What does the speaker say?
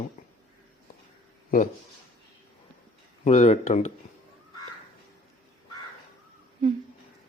ഇതാ, ഇവിടെ ഒരു വെട്ടുണ്ട്.